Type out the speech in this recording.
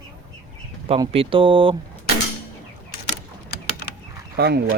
Pang-pito. Pang-walo.